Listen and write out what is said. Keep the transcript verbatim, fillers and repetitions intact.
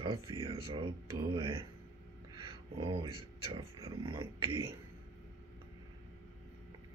Tough he is, oh boy. Oh, he's a tough little monkey.